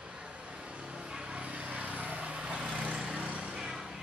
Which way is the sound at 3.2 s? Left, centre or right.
Right.